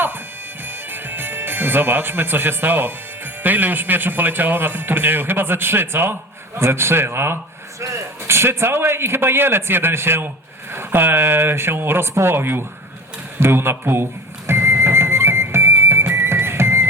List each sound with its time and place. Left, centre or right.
0.6 s music: right
3.4 s a man's voice: right
13.4 s music: right